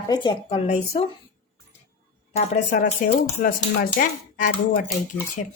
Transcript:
આપણે ચેક કરી લઈશું. તો આપણે સરસ એવું લસણ, મરચાં, આદું વટાઈ ગયું છે.